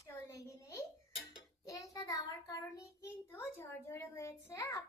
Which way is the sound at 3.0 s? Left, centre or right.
Left.